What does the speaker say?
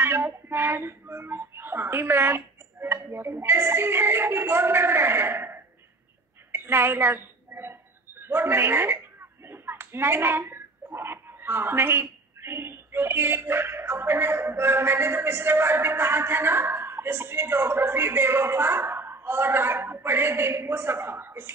Yes ma'am. हाँ। जी ma'am. Interesting है कि बोर लग रहा है? नहीं लग। बोर लग रहा है? नहीं मैम। हाँ। नहीं। क्योंकि अपने मैंने तो पिछले बार भी कहा था ना, हिस्ट्री ज्योग्राफी बेवफा और रात को पढ़े दिन को सफा।